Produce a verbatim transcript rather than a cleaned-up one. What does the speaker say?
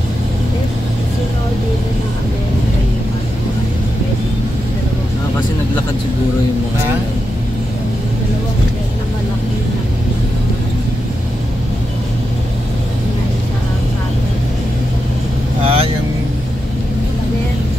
Eh, sinoli na ng Amerika yung ano, ay bed, dalawang Ah, kasi naglakad siguro yung mga Ha? yun. Dalawang bed na malaki na motor. Nga sa kape. Ah, yung Bed.